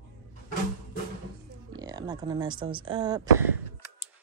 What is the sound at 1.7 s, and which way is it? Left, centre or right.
Speech, centre.